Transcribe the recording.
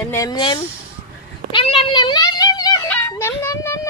Nem nem. Nem nem nem nem nem nem nem nem nem.